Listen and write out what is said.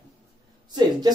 See, just.